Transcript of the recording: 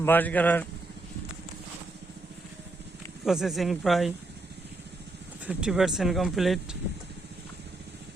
বাঁশগাড়ার processing প্রায় 50% complete.